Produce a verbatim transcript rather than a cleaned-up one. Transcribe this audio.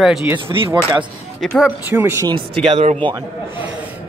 Strategy is for these workouts, you pair up two machines together in one.